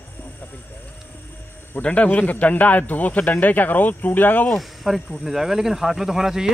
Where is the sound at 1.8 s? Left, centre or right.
Left.